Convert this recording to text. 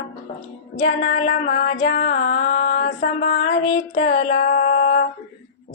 जनाला माझ्या सांभाळ विठ्ठला.